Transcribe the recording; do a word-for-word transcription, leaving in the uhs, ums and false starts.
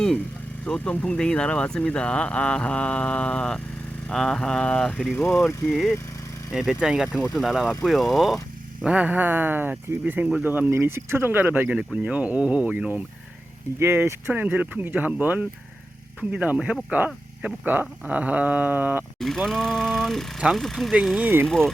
쏘똥풍뎅이 날아왔습니다. 아하, 아하. 그리고 이렇게 예, 배짱이 같은 것도 날아왔고요. 와하, 티비 생물도감님이 식초종가를 발견했군요. 오호, 이놈. 이게 식초 냄새를 풍기죠. 한번 풍기다 한번 해볼까? 해볼까? 아하, 이거는 장수풍뎅이 뭐.